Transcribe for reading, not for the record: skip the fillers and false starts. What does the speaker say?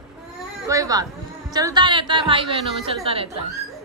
कोई बात नहीं, चलता रहता है, भाई बहनों में चलता रहता है।